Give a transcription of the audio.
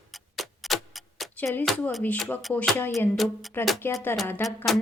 ಚಲಿಸುವ ವಿಶ್ವಕೋಶ ಎಂದು ಪ್ರಖ್ಯಾತರಾದ.